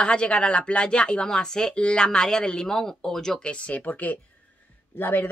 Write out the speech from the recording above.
Vas a llegar a la playa y vamos a hacer la marea del limón o yo qué sé, porque la verdad.